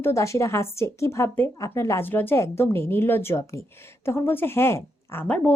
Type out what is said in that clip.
তো দাসীরা হাসছে, কি ভাববে, আপনার লাজ লজ্জা একদম নেই, নির্লজ্জ আপনি। তখন বলছে হ্যাঁ, আমার বউ।